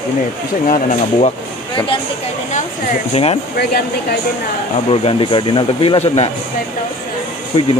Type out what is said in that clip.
Ini, isa nga na nga buwak. Burgundy Cardinal, sir. Isa nga? Burgundy Cardinal. Ah, Burgundy Cardinal. Tagpila sad na? 5,000. Uy,